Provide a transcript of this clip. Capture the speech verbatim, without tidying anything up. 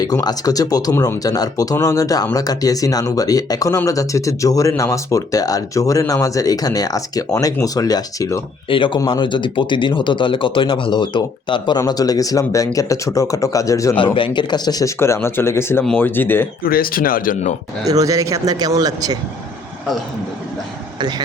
আলাইকুম। আজকে হচ্ছে প্রথম রমজান, আর প্রথম রমজানটা আমরা কাটিয়েছি নানু বাড়ি। এখন আমরা যাচ্ছি হচ্ছে জোহরের নামাজ পড়তে। আর জোহরের নামাজের এখানে আজকে অনেক মুসল্লি আসছিল। এইরকম মানুষ যদি প্রতিদিন হতো তাহলে কতই না ভালো হতো। তারপর আমরা চলে গেছিলাম ব্যাংকে একটা ছোটখাটো কাজের জন্য। আর ব্যাংকের কাজটা শেষ করে আমরা চলে গেছিলাম মসজিদে একটু রেস্ট নেওয়ার জন্য। রোজা রেখে আপনার কেমন লাগছে? আলহামদুলিল্লাহ।